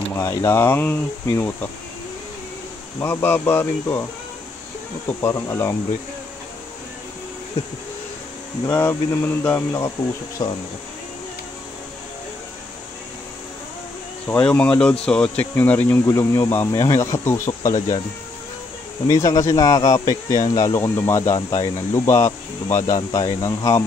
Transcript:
Mga ilang minuto. Mababa rin to ah. Ito parang alambre. Grabe naman ang dami nakatusok sa ano ko. So kayo mga lods, so check nyo na rin yung gulong nyo. Mamaya may nakatusok pala dyan. So, minsan kasi nakaka-apekto yan, lalo kung dumadaan tayo ng lubak, dumadaan tayo ng hump.